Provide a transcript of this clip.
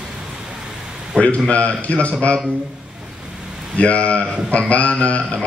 Kwa hiyo tuna kila sababu ya kupambana na